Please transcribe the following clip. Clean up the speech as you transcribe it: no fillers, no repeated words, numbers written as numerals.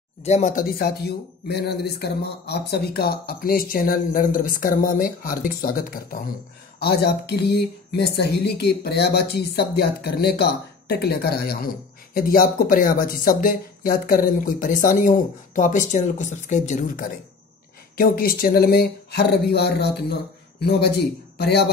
जय माता दी साथियों, मैं नरेंद्र विश्वकर्मा आप सभी का अपने इस चैनल नरेंद्र विश्वकर्मा में हार्दिक स्वागत करता हूं। आज आपके लिए मैं सहेली के पर्यायवाची शब्द याद करने का ट्रिक लेकर आया हूं। यदि आपको पर्यायवाची शब्द याद करने में कोई परेशानी हो तो आप इस चैनल को सब्सक्राइब जरूर करें, क्योंकि इस चैनल में हर रविवार रात 9 बजे पर्यायवाची।